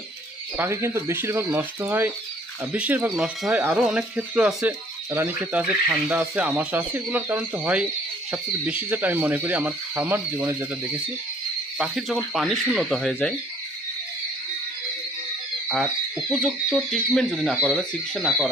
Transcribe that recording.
পাখি কিন্তু বেশিরভাগ নষ্ট হয়, বেশিরভাগ নষ্ট হয়। আরও অনেক ক্ষেত্র আছে, রানীক্ষেত আছে, ঠান্ডা আছে, আমাশা আছে, এগুলোর কারণ তো হয়। সবচেয়ে বেশি যেটা আমি মনে করি, আমার খামার জীবনে যেটা দেখেছি, পাখির যখন পানি শূন্যতা হয়ে যায় আর উপযুক্ত ট্রিটমেন্ট যদি না করা যায়, চিকিৎসা না করা।